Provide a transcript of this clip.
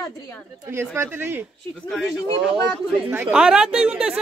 Adrian. E în spatele ei. Și nu zici nimic, bă, băiatule. Arată-i unde să